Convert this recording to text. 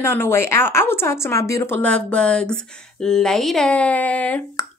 On the way out, I will talk to my beautiful love bugs later.